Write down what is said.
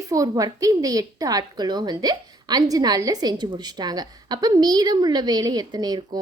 4 work இந்த 8 ஆட்களும் வந்து 5 நாளில் செஞ்சு முடிச்சிட்டாங்க. அப்போ மீதமுள்ள வேலை எத்தனை இருக்கும்?